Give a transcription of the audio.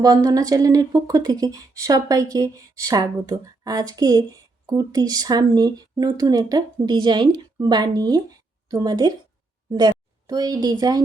বন্দনা চ্যানেলের পক্ষ থেকে সবাইকে স্বাগত। আজকে কুর্তির সামনে নতুন একটা ডিজাইন বানিয়ে তোমাদের দেখ। তো এই ডিজাইন।